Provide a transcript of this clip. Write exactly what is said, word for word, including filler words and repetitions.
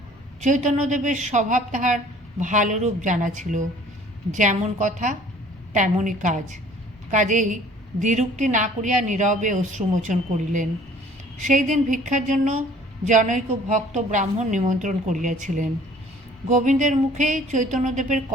চৈতন্যদেবের স্বভাব তাহার ভালোরূপ জানা ছিল, যেমন কথা তেমনই কাজ। কাজেই দ্বিরুক্তি না করিয়া নীরবে অশ্রুমোচন করিলেন। সেই দিন ভিক্ষার জন্য জনৈক ভক্ত ব্রাহ্মণ নিমন্ত্রণ করিয়াছিলেন। গোবিন্দের মুখে চৈতন্যদেবের।